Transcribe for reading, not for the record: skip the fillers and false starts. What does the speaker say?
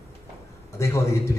അദ്ദേഹം അത് ഏറ്റു.